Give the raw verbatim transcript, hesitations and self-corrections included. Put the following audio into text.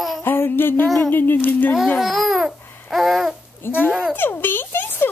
No, no, no, no, no, no, no, no. You the baby.